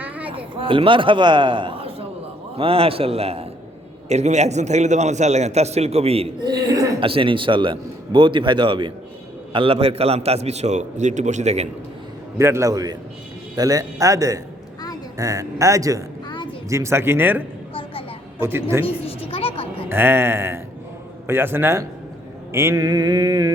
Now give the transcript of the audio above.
মারহাবা, মাশাআল্লাহ। এরকম একজন থাকলে তো বাংলাদেশ আর লাগে না। তাফসীর কবির আসেন ইনশাআল্লাহ, বহুতই ফায়দা হবে। আল্লাহ পাকের কালাম তাসবিহ সহ যদি একটু বসে দেখেন বিরাট লাভ হবে। তাহলে আদ, হ্যাঁ আজ জিম সাকিনের প্রতিধ্বনি সৃষ্টি করে কলকাতা। হ্যাঁ, ওই আছে না, ইন।